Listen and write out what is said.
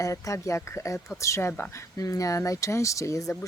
tak jak potrzeba. Najczęściej jest zaburzenie.